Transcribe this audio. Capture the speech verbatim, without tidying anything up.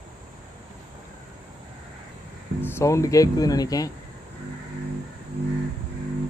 Sound கேட்குதுன்னு நினைக்கேன்.